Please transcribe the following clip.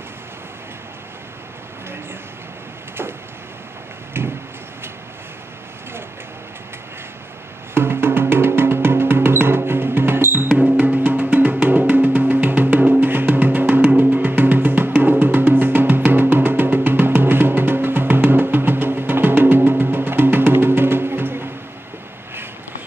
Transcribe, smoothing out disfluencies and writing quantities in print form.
Good idea.